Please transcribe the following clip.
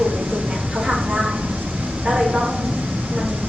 ลุ่มในกลุ่มเนี้ยเขาทำได้ ก็เลยต้องมัน